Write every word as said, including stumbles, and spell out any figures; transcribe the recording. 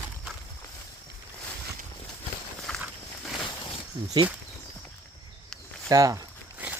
See? Sa.